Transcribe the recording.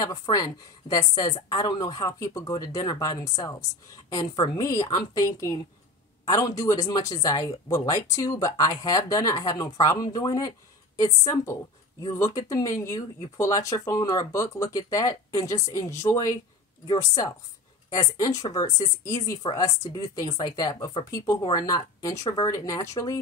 Have a friend that says, I don't know how people go to dinner by themselves. And for me, I'm thinking, I don't do it as much as I would like to, but I have done it. I have no problem doing it. It's simple. You look at the menu, you pull out your phone or a book, look at that, and just enjoy yourself. As introverts, it's easy for us to do things like that. But for people who are not introverted naturally,